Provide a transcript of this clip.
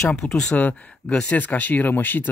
Ce am putut să găsesc ca și rămășiță.